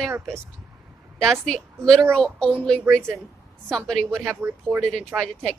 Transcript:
Therapist. That's the literal only reason somebody would have reported and tried to take